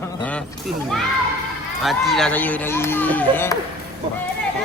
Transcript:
Ha? Matilah saya ni hari. Eh.